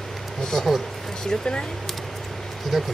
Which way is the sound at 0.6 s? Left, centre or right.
Centre.